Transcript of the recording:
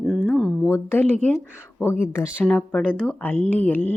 ಮೊದಲಿಗೆ ಹೋಗಿ ದರ್ಶನ ಪಡೆದು ಅಲ್ಲಿ ಎಲ್ಲ.